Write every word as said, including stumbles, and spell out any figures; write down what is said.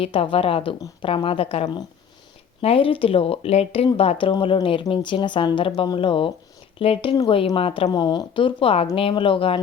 తవ్వరాదు, ప్రమాదకరము. నైరుతిలో లెట్రిన్ బాత్రూములు నిర్మించిన సందర్భంలో లెట్రిన్ గొయ్యి మాత్రము తూర్పు ఆగ్నేయములో కానీ.